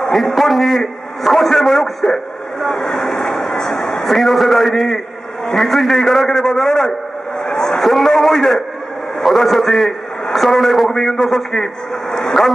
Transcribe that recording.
日本に少しでも良くして、次の世代に引き継いでいかなければならない、そんな思いで私たち草の根国民運動組織。